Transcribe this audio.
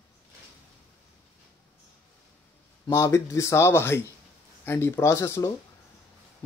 మా విద్విషావహై. అండ్ ఈ ప్రాసెస్లో.